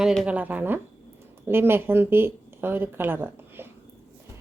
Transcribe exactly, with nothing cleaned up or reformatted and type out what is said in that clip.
അങ്ങനെ ഒരു കളറാണ്, അല്ലെങ്കിൽ മെഹന്തി ഒരു കളറ്.